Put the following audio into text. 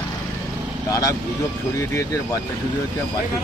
তারা গুজব ছড়িয়ে দিয়েছে বাচ্চা চুরি হচ্ছে, বাচ্চা।